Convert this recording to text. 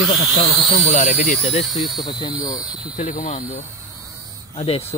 Lo facciamo volare, vedete, adesso io sto facendo sul telecomando. Adesso.